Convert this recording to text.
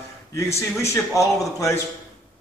You can see we ship all over the place.